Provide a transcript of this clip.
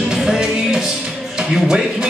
Face, you wake me.